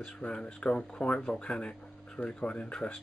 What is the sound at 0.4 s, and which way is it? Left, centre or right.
Speech, centre.